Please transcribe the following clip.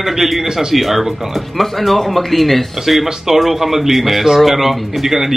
Naglilinis ng CR, wag kang ano. Mas ano ako maglinis. Sige, mas thorough ka maglinis, Mas thorough maglinis. pero Hindi ka.